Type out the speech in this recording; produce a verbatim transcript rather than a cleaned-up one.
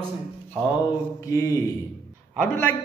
Okay. How do you like?